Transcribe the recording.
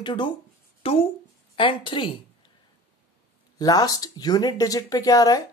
To do 2 and 3. Last unit digit पे क्या आ रहा है?